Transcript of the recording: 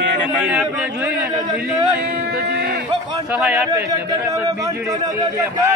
આપણે જોઈએ તો દિલ્હીમાં એ બધી સહાય આપે છે, બરાબર, વીજળી ફ્રી છે.